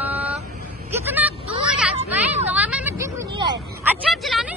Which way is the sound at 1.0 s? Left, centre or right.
Centre.